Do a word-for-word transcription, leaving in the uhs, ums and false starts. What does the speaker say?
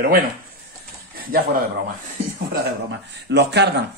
Pero bueno, ya fuera de broma, ya fuera de broma. Los cardan.